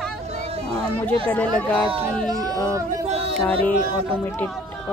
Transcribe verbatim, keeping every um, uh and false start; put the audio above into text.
आ, मुझे पहले लगा कि आ, सारे ऑटोमेटेड।